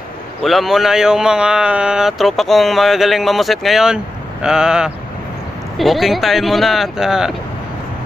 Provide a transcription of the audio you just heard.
Ulam muna yung mga tropa kong magagaling mamusit ngayon. Walking time muna at.